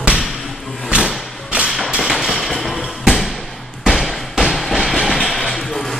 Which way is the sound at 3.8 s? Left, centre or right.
Centre.